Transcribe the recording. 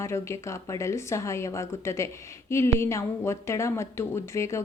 ಆರೋಗ್ಯ ಕಾಪಾಡಲು ಸಹಾಯವಾಗುತ್ತದೆ. ಇಲ್ಲಿ ನಾವು ಒತ್ತಡ ಮತ್ತು ಉದ್ವೇಗ.